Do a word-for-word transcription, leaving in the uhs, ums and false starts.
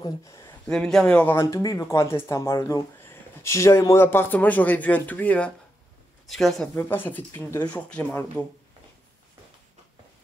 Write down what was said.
Vous allez me dire, mais on va voir un toubib quand t'as mal au dos. Si j'avais mon appartement, j'aurais vu un toubib. Hein. Parce que là, ça peut pas, ça fait depuis deux jours que j'ai mal au dos.